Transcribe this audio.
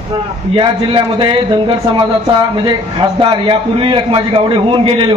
या जिल्ह्यामध्ये धनगर समाजाचा म्हणजे खासदार यापूर्वी रखमाजी गावडे होऊन गेलेले.